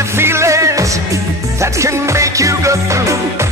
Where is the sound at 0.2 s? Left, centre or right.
Right.